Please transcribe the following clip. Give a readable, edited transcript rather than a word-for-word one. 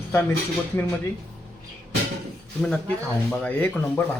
नुसता मिरची कोथमीरमध्ये तुम्ही नक्की खाऊन बघा, एक नंबर.